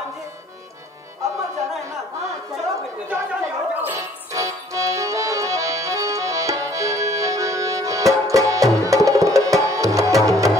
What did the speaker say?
जी, अब मत जाना है ना? हाँ, चलो फिर। जाओ, जाओ, जाओ, जाओ।